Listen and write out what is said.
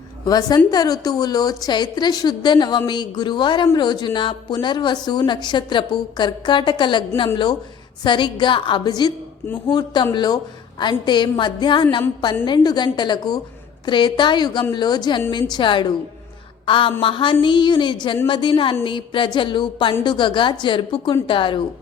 వసంత ఋతువులో చైత్రశుద్ధ నవమి గురువారం రోజున పునర్వసు నక్షత్రపు కర్కాటక లగ్నంలో సరిగ్గా అభిజిత్ ముహూర్తంలో అంటే మధ్యాహ్నం 12 గంటలకు త్రేతాయుగంలో జన్మించాడు. ఆ మహనీయుని జన్మదినాన్ని ప్రజలు పండుగగా జరుపుకుంటారు.